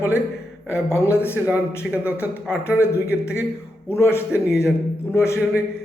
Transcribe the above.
ফলে বাংলাদেশের রান সেখান থেকে অর্থাৎ 8 রানে 2 উইকেট থেকে 79-তে নিয়ে যান। 79 রানে।